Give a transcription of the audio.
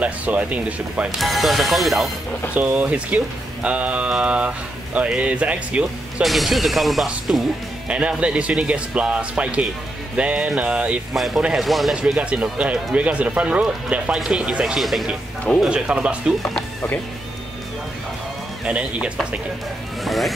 Less, so I think this should be fine. So I shall call you down. So his skill is an X skill. So I can choose the counter blast 2, and after that this unit gets plus 5k. Then if my opponent has one or less rear guards in the front row, that 5k is actually a 10k. Oh. So I should counter blast 2. Okay. And then it gets plus 10k. Alright.